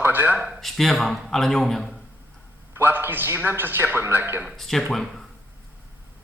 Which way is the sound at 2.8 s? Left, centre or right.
Right.